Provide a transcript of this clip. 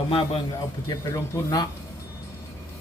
มาเบิ่งเอาไปเก็บไปลงทุนเนาะ